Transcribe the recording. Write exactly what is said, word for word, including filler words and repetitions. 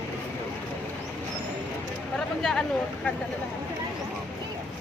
Para pag ano, kanta na lang.